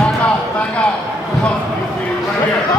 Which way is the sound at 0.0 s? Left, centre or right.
Centre.